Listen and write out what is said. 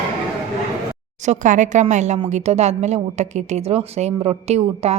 So ಕಾರ್ಯಕ್ರಮ ಎಲ್ಲ ಮುಗೀತು. ಅದಾದಮೇಲೆ ಊಟಕ್ಕೆ ಇಟ್ಟಿದ್ರು. ಸೇಮ್ ರೊಟ್ಟಿ ಊಟ.